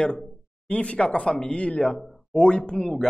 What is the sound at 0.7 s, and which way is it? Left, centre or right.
Speech, centre.